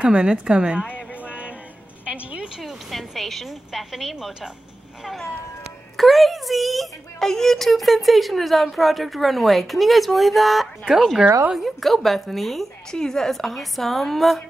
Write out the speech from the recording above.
Coming, it's coming. Hi, everyone. And YouTube sensation Bethany Mota. Hello. Crazy! A YouTube sensation is on Project Runway. Can you guys believe that? Go, girl. You go, Bethany. Jeez, that is awesome.